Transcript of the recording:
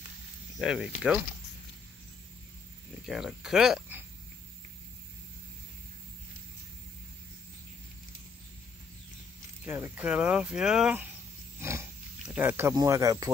There we go. We got a cut. Got a cut off, y'all. I got a couple more I got to pull.